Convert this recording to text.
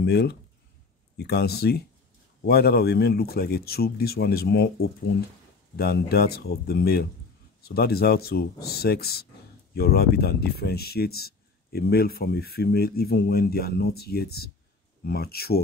Male, you can see why that of a male looks like a tube. This one is more open than that of the male. So that is how to sex your rabbit and differentiate a male from a female even when they are not yet mature.